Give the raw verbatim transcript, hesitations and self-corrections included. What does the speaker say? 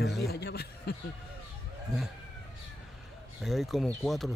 Mira, ya va. Ahí hay como cuatro.